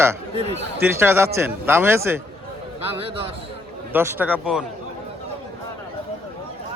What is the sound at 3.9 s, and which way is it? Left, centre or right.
Speech, centre.